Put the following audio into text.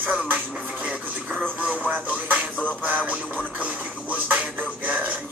Try to lose them if you can, 'cause the girls worldwide throw their hands up high when they wanna come and kick it with a stand-up guy.